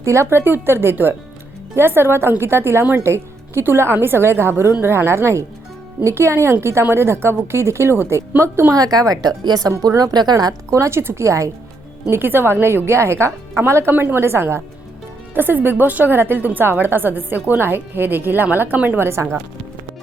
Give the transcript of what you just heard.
तिला प्रतिउत्तर देतोय. या सर्वात अंकिता तिला म्हणते की तुला आम्ही सगळे घाबरून राहणार नाही. निकी आणि अंकितामध्ये धक्काबुक्की देखील होते. मग तुम्हाला काय वाटतं, या संपूर्ण प्रकरणात कोणाची चुकी आहे? निकीचं वागणं योग्य आहे का? आम्हाला कमेंटमध्ये सांगा. तसेच बिग बॉसच्या घरातील तुमचा आवडता सदस्य कोण आहे हे देखील आम्हाला कमेंटमध्ये सांगा.